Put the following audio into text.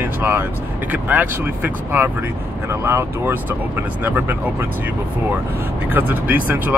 Lives. It could actually fix poverty and allow doors to open that's never been open to you before because of the decentralized.